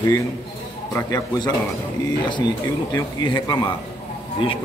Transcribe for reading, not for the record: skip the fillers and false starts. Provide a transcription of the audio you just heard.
Governo para que a coisa ande. E assim, eu não tenho que reclamar. Desde que